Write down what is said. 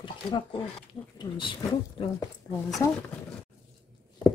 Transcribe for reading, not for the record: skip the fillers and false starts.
이렇게 해갖고 이런 식으로 또 넣어서.